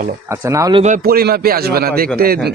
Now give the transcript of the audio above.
আচ্ছা, না হলে ভাই পরিমাপই আসবে না দেখতে। হ্যাঁ।